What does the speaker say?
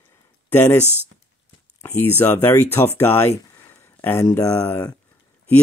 Dennis, he's a very tough guy, and he